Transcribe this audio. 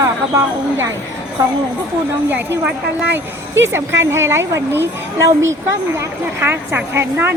หล่อกระบององค์ใหญ่ของหลวงพ่อคูณองค์ใหญ่ที่วัดบ้านไร่ที่สำคัญไฮไลท์วันนี้เรามีกล้องยักษ์นะคะ จากแคนนอน